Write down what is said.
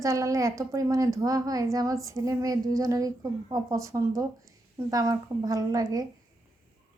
জ্বালালে এত পরিমাণে ধোয়া হয় যে আমার ছেলে মেয়ে দুজনেরই খুব অপছন্দ, কিন্তু আমার খুব ভালো লাগে।